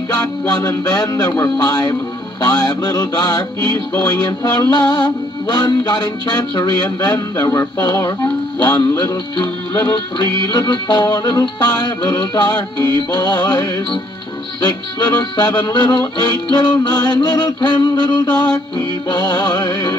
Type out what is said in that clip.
Got one, and then there were five. Five little darkies going in for law. One got in chancery, and then there were four. One little, two little, three little, four little, five little darky boys. Six little, seven little, eight little, nine little, 10 little darky boys.